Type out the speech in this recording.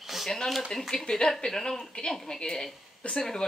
Decían, no, no, tenés que esperar, pero no querían que me quede ahí. Entonces me